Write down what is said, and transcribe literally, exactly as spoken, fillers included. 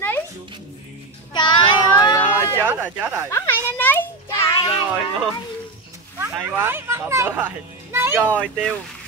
Trời ơi, chết rồi, chết rồi. Bắn này lên đi. Rồi luôn. Hay quá. Một đứa rồi. Rồi tiêu.